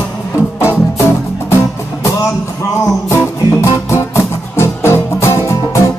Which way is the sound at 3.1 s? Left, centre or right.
Left.